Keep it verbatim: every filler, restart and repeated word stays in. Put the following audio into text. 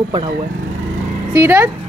पड़ा हुआ है। सीरत।